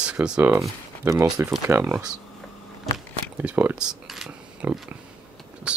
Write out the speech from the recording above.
Because they're mostly for cameras. These parts. Oop. Just